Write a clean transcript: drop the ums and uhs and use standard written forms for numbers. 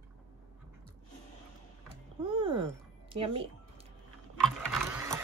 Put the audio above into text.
Yummy.